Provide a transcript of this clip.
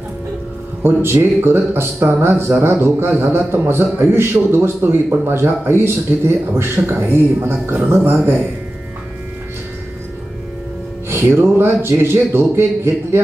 हो, जे करत असताना जरा धोका झाला तर माझं आयुष्य उद्ध्वस्त होईल, पण माझ्या आईसाठी ते आवश्यक आहे, मला करणं भाग आहे. हिरोला जे जे धोके घेतले.